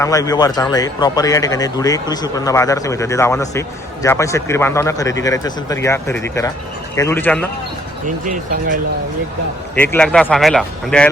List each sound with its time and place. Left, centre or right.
0.0 s speech: centre
8.0 s speech: right
9.7 s speech: centre